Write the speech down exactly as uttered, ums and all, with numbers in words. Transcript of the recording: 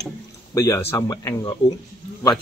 Bây giờ xong mình ăn rồi uống. Và.